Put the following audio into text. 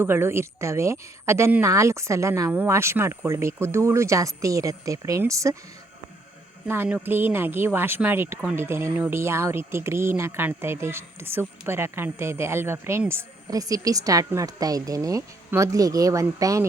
ಗಳು ಇರ್ತವೆ. ಅದನ್ನು 4 ಸಲ ನಾವು ವಾಶ್ ಮಾಡಿಕೊಳ್ಬೇಕು. ಧೂಳು ಜಾಸ್ತಿ ಇರುತ್ತೆ ಫ್ರೆಂಡ್ಸ್. ನಾನು ಕ್ಲೀನಾಗಿ ವಾಶ್ ಮಾಡಿ ಇಟ್ಕೊಂಡಿದ್ದೇನೆ. ನೋಡಿ ಯಾವ ರೀತಿ ಗ್ರೀನಾಗಿ ಕಾಣ್ತಾ ಇದೆ, ಎಷ್ಟು ಸೂಪರಾಗಿ ಕಾಣ್ತಾ ಇದೆ ಅಲ್ವಾ friends. Recipe start ಮಾಡ್ತಾ ಇದ್ದೇನೆ. ಮೊದಲಿಗೆ ಒಂದು ಪ್ಯಾನ್.